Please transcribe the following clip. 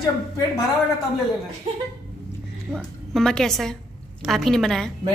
जब पेट भरा होगा तब ले लेना। मम्मा कैसा है? आप ही ने बनाया?